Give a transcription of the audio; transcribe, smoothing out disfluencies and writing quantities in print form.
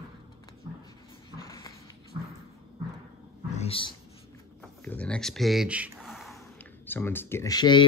Nice. Go to the next page. Someone's getting a shave.